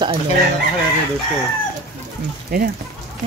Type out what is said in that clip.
Sa ano? Kaya Red Horse ko. Ayun na.